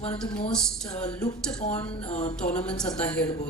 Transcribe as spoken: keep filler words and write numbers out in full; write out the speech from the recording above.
One of the most looked upon tournaments ಅಂತ ಹೇಳ್ಬೋದು.